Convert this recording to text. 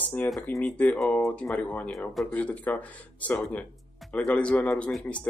Vlastně takový mýty o té marihuaně, jo? Protože teďka se hodně legalizuje na různých místech.